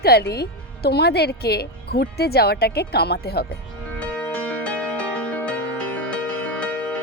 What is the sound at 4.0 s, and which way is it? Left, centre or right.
Music, centre.